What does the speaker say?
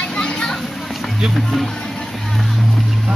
よく来る。